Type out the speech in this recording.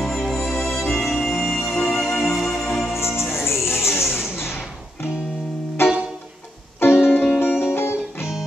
This journey.